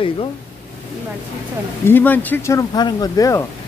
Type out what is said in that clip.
이거? 27,000원. 27,000원 파는 건데요.